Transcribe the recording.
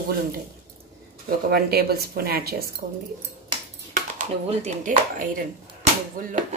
నువ్వులు ఉంటాయి, ఒక 1 table spoon add చేసుకోండి. నువ్వులు తింటే ఐరన్, నువ్వుల్లో.